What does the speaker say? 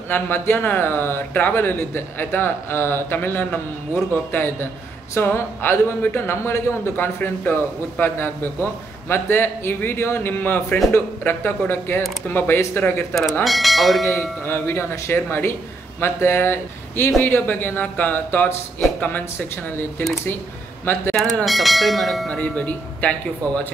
ನಾನು ಮಧ್ಯಾಹ್ನ ಟ್ರಾವೆಲಲ್ಲಿದ್ದೆ ಆಯಿತಾ, ತಮಿಳ್ನಾಡು ನಮ್ಮ ಊರಿಗೆ ಹೋಗ್ತಾ ಇದ್ದೆ. ಸೊ ಅದು ಬಂದುಬಿಟ್ಟು ನಮ್ಮೊಳಗೆ ಒಂದು ಕಾನ್ಫಿಡೆಂಟ್ ಉತ್ಪಾದನೆ ಆಗಬೇಕು. ಮತ್ತು ಈ ವಿಡಿಯೋ ನಿಮ್ಮ ಫ್ರೆಂಡು ರಕ್ತ ಕೊಡೋಕ್ಕೆ ತುಂಬ ಬಯಸ್ತರಾಗಿರ್ತಾರಲ್ಲ, ಅವ್ರಿಗೆ ಈ ವಿಡಿಯೋನ ಶೇರ್ ಮಾಡಿ. ಮತ್ತು ಈ ವಿಡಿಯೋ ಬಗ್ಗೆನ ಥಾಟ್ಸ್ ಈ ಕಮೆಂಟ್ ಸೆಕ್ಷನಲ್ಲಿ ತಿಳಿಸಿ. ಮತ್ತು ಚಾನಲ್ನ ಸಬ್ಸ್ಕ್ರೈಬ್ ಮಾಡೋಕ್ಕೆ ಮರಿಬೇಡಿ. Thank you for watching.